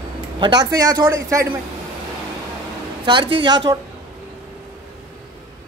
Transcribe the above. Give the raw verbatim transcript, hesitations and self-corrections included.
फटाक से यहाँ छोड़, इस साइड में सारी चीज यहाँ छोड़।